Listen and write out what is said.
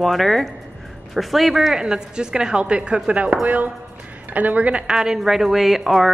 Water for flavor, and that's just gonna help it cook without oil. And then we're gonna add in right away our